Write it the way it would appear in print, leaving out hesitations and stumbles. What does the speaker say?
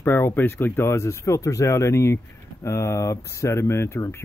Barrel basically does is filters out any sediment or impurities.